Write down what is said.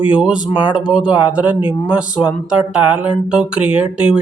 Use ಮಾಡ್ಬೋದು, ಆದ್ರೆ ನಿಮ್ಮ ಸ್ವಂತ ಟ್ಯಾಲೆಂಟ್, ಕ್ರಿಯೇಟಿವಿಟಿ.